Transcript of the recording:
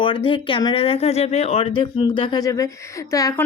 অর্ধেক ক্যামেরা দেখা যাবে, অর্ধেক মুখ দেখা যাবে। তো এখন।